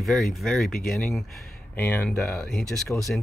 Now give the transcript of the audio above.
Very, very beginning, and he just goes